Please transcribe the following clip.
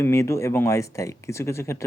মৃদু এবং অস্থায়ী। কিছু কিছু ক্ষেত্রে।